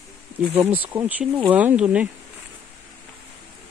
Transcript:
E vamos continuando, né?